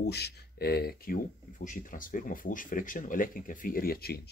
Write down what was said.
فيهوش Q، ما فيهوش heat transfer وما فيهوش friction، ولكن كان فيه area change.